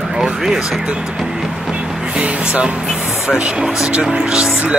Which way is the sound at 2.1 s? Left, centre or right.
Right.